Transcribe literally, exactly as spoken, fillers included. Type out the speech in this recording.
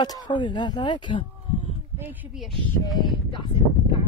Toilet like. They should be ashamed. That's embarrassing.